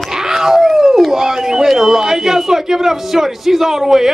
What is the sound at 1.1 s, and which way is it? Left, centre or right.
A man's voice, centre.